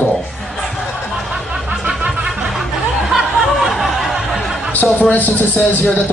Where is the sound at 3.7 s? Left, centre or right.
Centre.